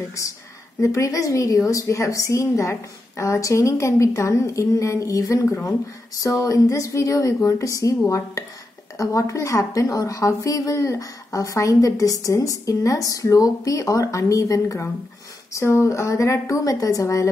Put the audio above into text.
In the previous videos, we have seen that chaining can be done in an even ground. So in this video, we're going to see what will happen or how we will find the distance in a slopey or uneven ground. So there are two methods available.